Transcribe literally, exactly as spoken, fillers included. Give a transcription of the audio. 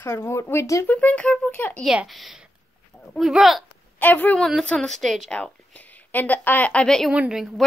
Cardboard. Wait, did we bring Cardboard Cat? Yeah. We brought everyone that's on the stage out. And I, I bet you're wondering, where